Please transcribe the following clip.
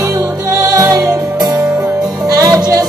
Good. I just